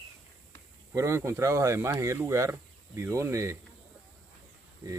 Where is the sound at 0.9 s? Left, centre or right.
Right.